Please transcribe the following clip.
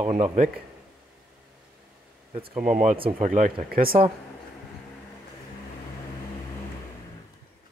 Und nach weg. Jetzt kommen wir mal zum Vergleich der Kessa.